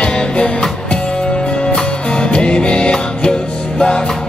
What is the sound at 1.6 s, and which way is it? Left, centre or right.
Music, left.